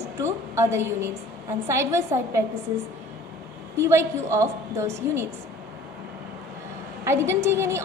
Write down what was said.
To other units and side by side practices PYQ of those units. I didn't take any